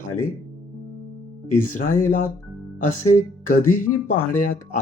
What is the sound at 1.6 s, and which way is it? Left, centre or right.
Speech, left.